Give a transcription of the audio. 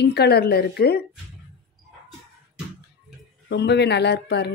Pink கலரில் இருக்குது. ரொம்பவே நல்லா இருக்கு பாருங்க.